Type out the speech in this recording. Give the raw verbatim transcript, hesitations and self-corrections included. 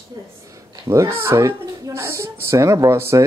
Yes. Look, say, Santa brought Sage.